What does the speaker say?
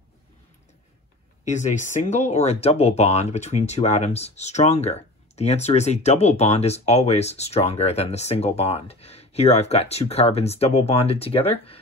Is a single or a double bond between two atoms stronger? The answer is a double bond is always stronger than the single bond. Here I've got two carbons double bonded together.